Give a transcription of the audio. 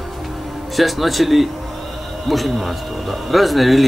Сейчас начали мусульманство, да, разные религии.